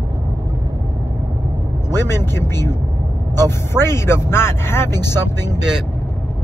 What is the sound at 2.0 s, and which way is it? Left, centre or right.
Speech, left.